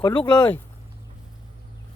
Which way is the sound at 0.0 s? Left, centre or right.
Centre.